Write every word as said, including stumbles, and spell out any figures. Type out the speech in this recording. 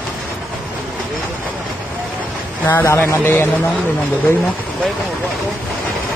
Na damay man di ano no, di nang dudoy no. Bay ko magwa ko.